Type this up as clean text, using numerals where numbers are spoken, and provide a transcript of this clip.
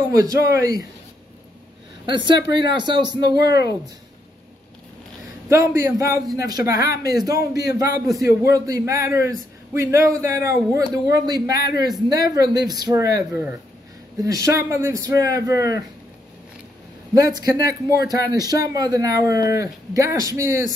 With joy. Let's separate ourselves from the world. Don't be involved in Nefesh Bahamis. Don't be involved with your worldly matters. We know that the worldly matters never lives forever. The neshama lives forever. Let's connect more to our neshama than our gashmias.